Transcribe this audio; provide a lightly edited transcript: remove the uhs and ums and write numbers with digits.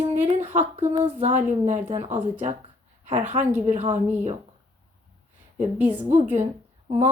Yetimlerin hakkını zalimlerden alacak herhangi bir hami yok. Ve biz bugün